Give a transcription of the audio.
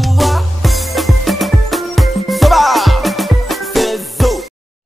Soba. C'est zo.